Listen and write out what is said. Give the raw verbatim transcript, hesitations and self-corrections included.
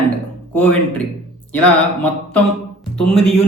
Coventry, ఇలా మొత్తం తొమ్మిది.